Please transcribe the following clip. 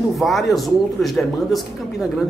Várias outras demandas que Campina Grande